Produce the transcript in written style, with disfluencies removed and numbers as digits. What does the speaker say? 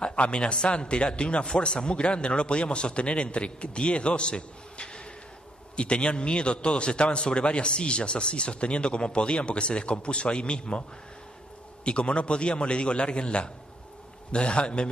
Amenazante, tenía una fuerza muy grande, no lo podíamos sostener entre 10, 12. Y tenían miedo todos, estaban sobre varias sillas así, sosteniendo como podían, porque se descompuso ahí mismo. Y como no podíamos, le digo, lárguenla. Me